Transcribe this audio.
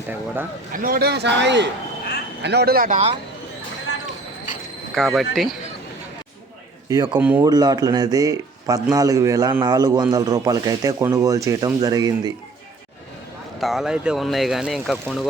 కూడా అన్నీ ఒకటే సాయి, అన్నీ ఒకటే లాట. కాబట్టి ఈ యొక్క మూడు లాట్లు అనేది 14,400 రూపాయలకైతే కొనుగోలు చేయటం జరిగింది. తాళైతే ఉన్నాయి కానీ ఇంకా కొనుగోలు.